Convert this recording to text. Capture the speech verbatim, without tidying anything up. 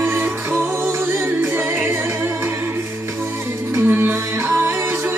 Cold and damp, when my eyes were.